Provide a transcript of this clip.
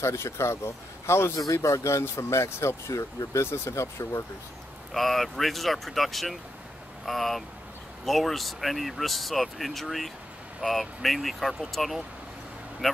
Side of Chicago. How has the rebar guns from Maax helped your business and helped your workers? Raises our production, lowers any risks of injury, mainly carpal tunnel. Never.